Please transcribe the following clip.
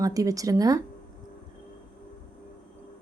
மாற்றி வச்சுருங்க.